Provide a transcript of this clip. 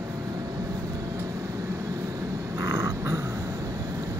(no speech)